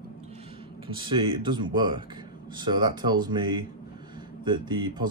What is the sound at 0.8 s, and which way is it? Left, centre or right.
Speech, centre.